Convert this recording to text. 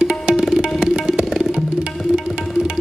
(no speech)